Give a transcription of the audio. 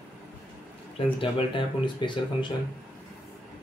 Friends, double tap on special function.